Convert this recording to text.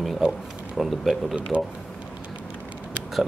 Coming out from the back of the dog. Cut.